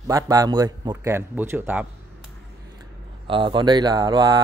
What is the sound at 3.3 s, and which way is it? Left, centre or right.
Speech, right.